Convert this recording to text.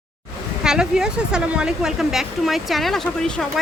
Hello viewers, আসসালামু আলাইকুম, welcome back to my channel. আশা করি সবাই